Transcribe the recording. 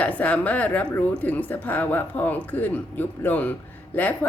จะสามารถรับรู้ถึงสภาวะพองขึ้น ยุบลง และความ